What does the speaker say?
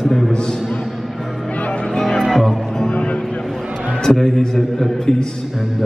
Today was, well, today he's at peace, and.